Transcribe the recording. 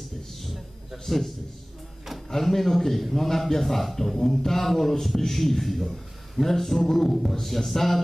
Stesso, almeno che non abbia fatto un tavolo specifico nel suo gruppo e sia stato.